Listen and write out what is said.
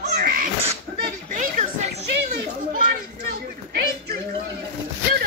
Betty Baker says she leaves the body filled with pastry cream. You